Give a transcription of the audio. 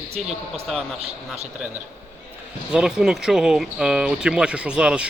Ціль, яку поставив наш тренер. За рахунок чого оті матчі, що зараз.